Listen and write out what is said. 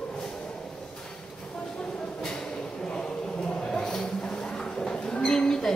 人間みたい。